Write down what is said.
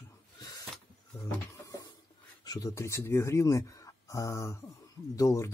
Что-то 32 гривны, а доллар.